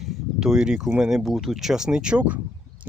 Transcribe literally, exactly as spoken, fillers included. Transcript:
Той рік у мене був тут часничок.